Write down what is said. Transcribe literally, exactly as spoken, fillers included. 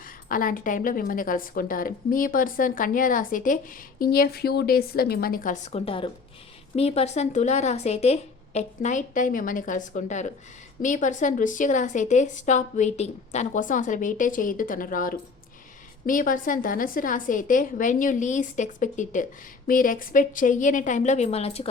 అలాంటి టైంలో మిమ్మల్ని కలుసుకుంటారు. మీ పర్సన్ కన్యా రాశి అయితే in a few డేస్లో మిమ్మల్ని కలుసుకుంటారు. మీ పర్సన్ తులారాశి అయితే at night time మిమ్మల్ని కలుసుకుంటారు. మీ పర్సన్ వృశ్చిక రాశి అయితే స్టాప్ వెయిటింగ్, తన కోసం అసలు వెయిటే చేయొద్దు, తను రారు. మీ పర్సన్ ధనుసు రాశి అయితే when you least expect it, మీరు ఎక్స్పెక్ట్ చెయ్యని టైంలో మిమ్మల్ని వచ్చి.